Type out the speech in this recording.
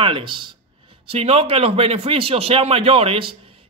Sino que los beneficios sean mayores.